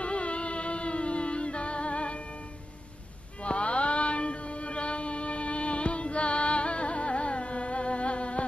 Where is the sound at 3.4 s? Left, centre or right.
Left.